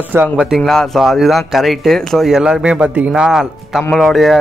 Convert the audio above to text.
Song பார்த்தீங்களா? So அதுதான் correct. So எல்லாருமே பார்த்தீங்கன்னா நம்மளுடைய